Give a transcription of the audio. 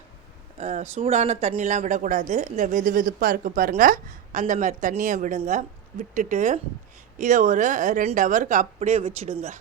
சூடான தண்ணிலாம் விடக்கூடாது. இந்த வெது வெதுப்பாக இருக்குது பாருங்கள், அந்த மாதிரி தண்ணியை விடுங்க. விட்டுட்டு இதை ஒரு 2 ஹவருக்கு அப்படியே வச்சுடுங்க.